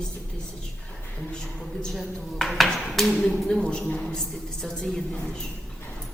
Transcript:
200 тисяч, тому що по бюджету, вибачте, не можемо вміститися, це єдине що.